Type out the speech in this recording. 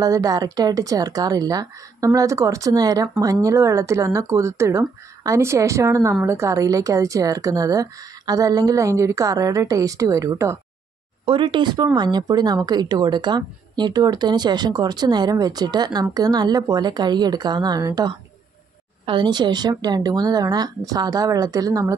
അത് ഡയറക്റ്റായിട്ട് ചേർക്കാറില്ല. നമ്മളത് കുറച്ച് നേരം മഞ്ഞൾ വെള്ളത്തിലൊന്ന് കുതിർത്തിടും. അതിന് ശേഷമാണ് നമ്മൾ കറിയിലേക്ക് അത് ചേർക്കുന്നത്. അതല്ലെങ്കിൽ അതിന്റെ ഒരു കറിയുടെ ടേസ്റ്റ് വരും കേട്ടോ. 1 ടീസ്പൂൺ മഞ്ഞൾപ്പൊടി നമുക്ക് ഇട്ട് കൊടുക്കാം. ഇട്ട് കൊടുത്തതിന് ശേഷം കുറച്ച് നേരം വെച്ചിട്ട് നമുക്കിത് നല്ല പോലെ കഴുകിയെടുക്കാവുന്നതാണ് കേട്ടോ. അതിനുശേഷം 2-3 തവണ സാധാ വെള്ളത്തിൽ നമ്മൾ